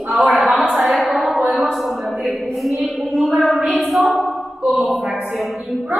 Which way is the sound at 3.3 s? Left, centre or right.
Centre.